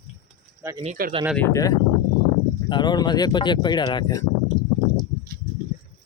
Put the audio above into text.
બાકી નીકળતા નથી અત્યારે. આ રોડમાંથી એક પછી એક પડ્યા રાખે.